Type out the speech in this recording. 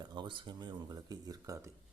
அவசியமே உங்களுக்கு இருக்காது.